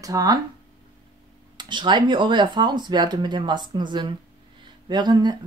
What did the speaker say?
Schreiben, wie eure Erfahrungswerte mit den Masken sind. Wäre